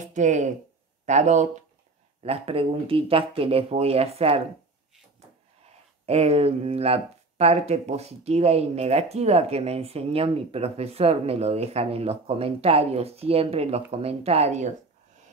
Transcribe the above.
Este tarot, las preguntitas que les voy a hacer, la parte positiva y negativa que me enseñó mi profesor, me lo dejan en los comentarios, siempre en los comentarios.